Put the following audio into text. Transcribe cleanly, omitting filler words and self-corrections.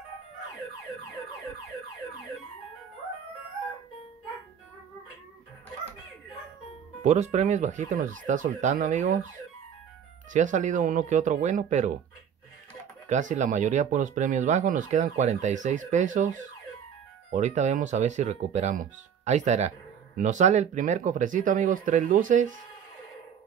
Puros premios bajitos nos está soltando, amigos. Sí ha salido uno que otro bueno, pero casi la mayoría puros premios bajos. Nos quedan 46 pesos. Ahorita vemos a ver si recuperamos. Ahí estará. Nos sale el primer cofrecito, amigos. 3 luces.